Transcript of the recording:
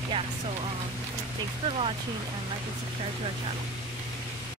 Yeah, so thanks for watching and like and subscribe to our channel.